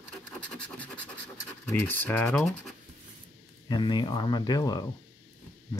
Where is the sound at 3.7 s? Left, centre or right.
Centre.